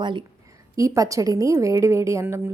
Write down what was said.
ఈ పచ్చడిని వేడి వేడి అన్నంలో.